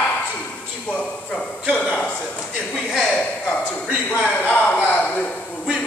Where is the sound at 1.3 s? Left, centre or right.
Centre.